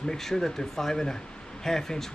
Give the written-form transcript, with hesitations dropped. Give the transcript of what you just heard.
Make sure that they're 5.5 inch.